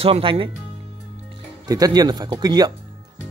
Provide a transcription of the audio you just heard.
Âm thanh đấy thì tất nhiên là phải có kinh nghiệm.